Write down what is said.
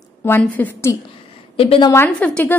150. இப்போ இந்த 150க்கு